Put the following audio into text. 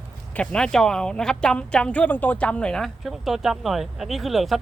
แคปหน้าจอเอานะครับจำช่วยบางโตจำหน่อยนะช่วยบางโตจำหน่อย อันนี้คือเหลืองซับ